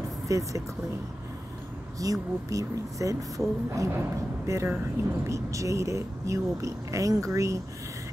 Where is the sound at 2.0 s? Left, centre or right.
Right.